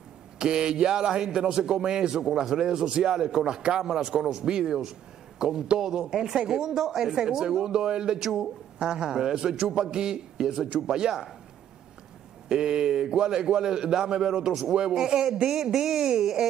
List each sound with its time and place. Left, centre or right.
0.4 s a man's voice: right
6.6 s a man's voice: centre
12.4 s a man's voice: right